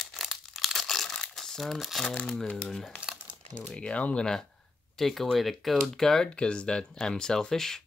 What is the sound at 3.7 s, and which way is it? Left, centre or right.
Speech, left.